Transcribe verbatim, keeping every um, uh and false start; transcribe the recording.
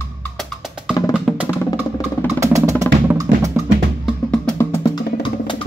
(no speech)